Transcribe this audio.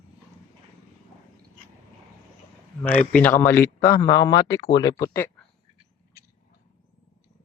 May pinakamaliit pa, mga kamatik, kulay puti.